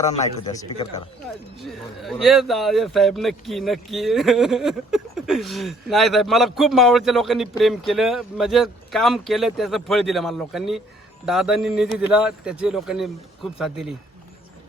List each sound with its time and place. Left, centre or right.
0.1 s speech: centre
1.6 s speech: centre